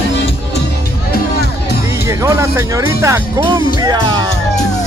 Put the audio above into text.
Y llegó la señorita Cumbia.